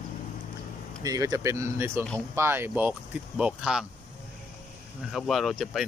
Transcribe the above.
นี่ก็จะเป็นในส่วนของป้ายบอกทิศบอกทาง นะครับว่าเราจะไป